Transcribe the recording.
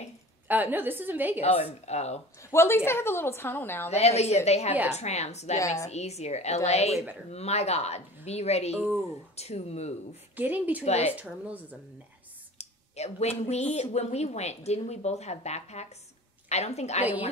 No, this is in Vegas. Oh. Well, at least they have the little tunnel now. They have the tram, so that makes it easier. LA, Way better. My God, be ready to move. Getting between those terminals is a mess. When we went, didn't we both have backpacks? I don't think either one.